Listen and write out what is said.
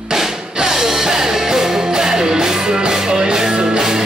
Pero, pero, pero, pero, eso.